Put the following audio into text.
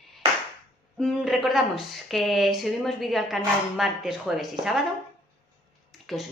Recordamos que subimos vídeo al canal martes, jueves y sábado, que os